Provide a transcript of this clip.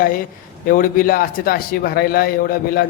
आहे. एवढी बिलं असते तर अशी भरायला एवढ्या बिला.